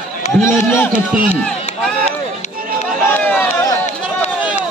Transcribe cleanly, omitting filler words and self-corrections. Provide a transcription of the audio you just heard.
बेलरिया कप्तान।